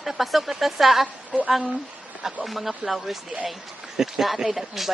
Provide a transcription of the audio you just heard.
Pasok na ta sa ako ang mga flowers di ay. Naatay dakong.